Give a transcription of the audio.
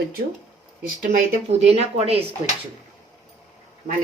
ఇష్టమైతే పుదీనా కూడా వేసుకోవచ్చు. మన.